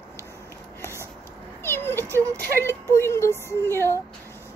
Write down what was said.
Yemin ediyorum terlik boyundasın ya.